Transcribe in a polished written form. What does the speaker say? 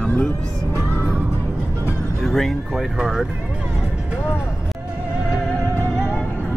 Kamloops. It rained quite hard.